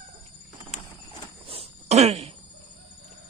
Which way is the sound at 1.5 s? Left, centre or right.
Right.